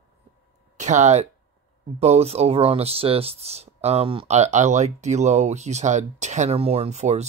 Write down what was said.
Cat, both over on assists. I like D'Lo. He's had 10 or more in 4 of his